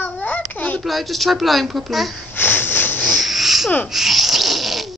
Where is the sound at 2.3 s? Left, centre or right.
Left.